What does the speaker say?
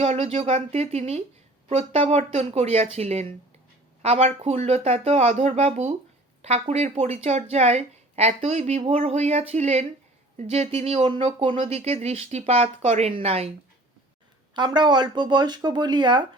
জলযোগান্তে তিনি প্রত্যাবর্তন করিয়াছিলেন। আমার খুল্লতাত অধরবাবু ঠাকুরের পরিচর্যায় এতই বিভোর হইয়াছিলেন যে তিনি অন্য কোনো দিকে দৃষ্টিপাত করেন নাই। আমরা অল্প বয়স্ক বলিয়া